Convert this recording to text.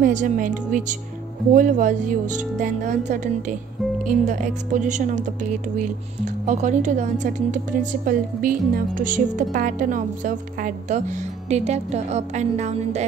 Measurement which hole was used, then the uncertainty in the exposition of the plate wheel. According to the uncertainty principle, be enough to shift the pattern observed at the detector up and down in the